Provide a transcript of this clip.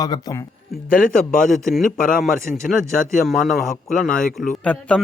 స్వాగతం. దళిత బాధితుడిని పరామర్శించిన జాతీయ మానవ హక్కుల నాయకులు. పెత్తం.